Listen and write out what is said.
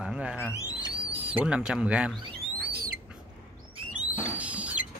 Khoảng 400-500 gram.